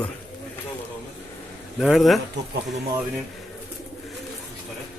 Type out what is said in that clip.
Arkada var onlar. Nerede? Topkapılı mavinin kuşları.